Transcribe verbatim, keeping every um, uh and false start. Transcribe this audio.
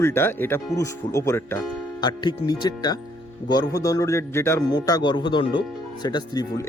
ফুলটা এটা পুরুষ ফুল ওপরেরটা, আর ঠিক নিচেরটা গর্ভদণ্ড, যেটার মোটা গর্ভদণ্ড, সেটা স্ত্রী ফুল।